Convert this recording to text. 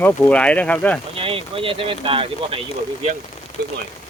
งัวผู้หลายนะครับเด้อ พ่อใหญ่ พ่อใหญ่ใส่แว่นตาสิบ่ให้อยู่บ่ เพียงตึกหน่อย